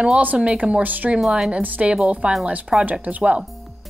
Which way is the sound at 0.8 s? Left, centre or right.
Right.